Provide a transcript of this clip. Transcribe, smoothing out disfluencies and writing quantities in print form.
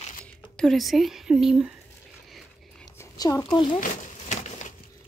थोड़े से नीम चारकोल है।